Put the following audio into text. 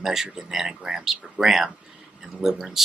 Measured in nanograms per gram in liver and